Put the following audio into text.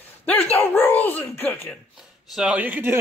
There's no rules in cooking. So you can do